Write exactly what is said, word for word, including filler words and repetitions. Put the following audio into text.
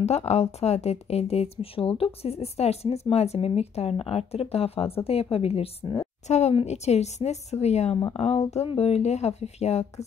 altı adet elde etmiş olduk. Siz isterseniz malzeme miktarını arttırıp daha fazla da yapabilirsiniz. Tavamın içerisine sıvı yağımı aldım. Böyle hafif yağ